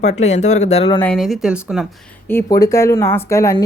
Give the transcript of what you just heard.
పట్ల ఎంతవరకు ధరలు ఉన్నాయనేది తెలుసుకున్నాం. ఈ పొడికాయలు, నాసుకాయలు అన్ని.